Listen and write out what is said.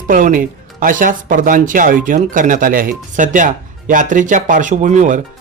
पळवणे अशा स्पर्धांचे आयोजन करण्यात आले आहे. सध्या यात्रेच्या पार्श्वभूमीवर.